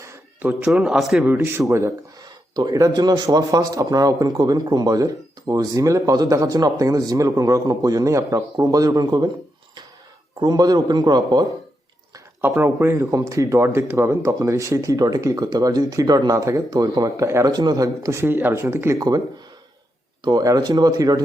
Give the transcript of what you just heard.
তো চলুন, আজকের ভিডিওটি শুরু করা যাক। তো এটার জন্য সবার ফার্স্ট আপনারা ওপেন করবেন ক্রোম ব্রাউজার। তো জিমেলে পাসওয়ার্ড দেখার জন্য আপনার কিন্তু জিমেল ওপেন করার কোনো প্রয়োজন নেই, আপনারা Chrome browser open করবেন। Chrome browser open করার পর আপনার উপরে এরকম থ্রি ডট দেখতে পাবেন। তো আপনাদের সেই থ্রি ডটে ক্লিক করতে হবে। আর যদি থ্রি ডট না থাকে, তো এরকম একটা অ্যারো চিহ্ন থাকবে, তো সেই অ্যারো চিহ্নতে ক্লিক করবেন। তো অ্যারো চিহ্ন বা থ্রি ডট।